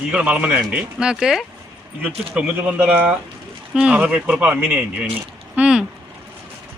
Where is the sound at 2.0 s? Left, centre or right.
Centre.